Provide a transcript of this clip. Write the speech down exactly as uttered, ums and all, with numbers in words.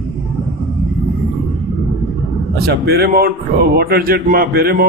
અચ્છા, પેરેમાઉન્ટ વોટર જેટમાં પેરેમાઉન્ટ.